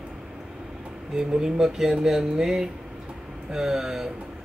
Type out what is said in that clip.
මේ මුලින්ම කියන්න යන්නේ.